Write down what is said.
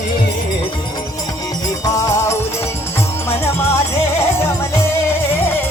देखिली पाऊले मन माझे रमले.